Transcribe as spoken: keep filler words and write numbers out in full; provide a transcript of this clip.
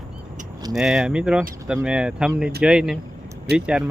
ને મિત્રો, તમે થંબનેલ જોઈને વિચારમાં.